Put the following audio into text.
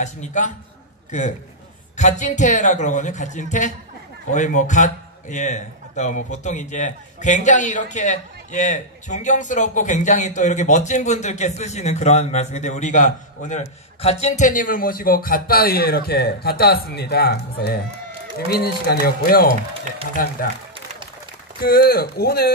아십니까? 그 갓진태라 그러거든요. 갓진태? 거의 뭐 갓, 예, 또 뭐 보통 이제 굉장히 이렇게 예, 존경스럽고 굉장히 또 이렇게 멋진 분들께 쓰시는 그런 말씀인데 우리가 오늘 갓진태님을 모시고 갓바위에 이렇게 갔다 왔습니다. 그래서 예, 재미있는 시간이었고요. 예, 감사합니다. 그 오늘.